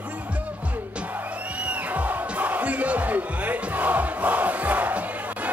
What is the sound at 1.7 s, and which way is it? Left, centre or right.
Music, right.